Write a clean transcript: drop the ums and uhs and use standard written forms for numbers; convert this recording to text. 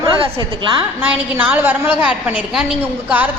மிளகா சேர்த்துக்கலாம். நான் இன்னைக்கு 4 வரமிளகா ஆட் பண்ணியிருக்கேன். நீங்கள் உங்கள் காரத்துக்கு.